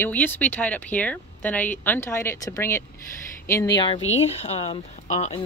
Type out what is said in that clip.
It used to be tied up here. Then I untied it to bring it in the RV, in